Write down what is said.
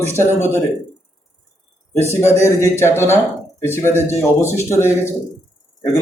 প্রতিষ্ঠানের ভেতরে ফেসিবাদের যে চেতনা, ফেসিবাদের যে অবশিষ্ট রয়ে গেছে, এগুলো।